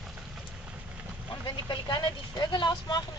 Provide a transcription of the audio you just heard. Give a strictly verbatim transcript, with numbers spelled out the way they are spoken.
Und wenn die Pelikane die Flügel ausmachen,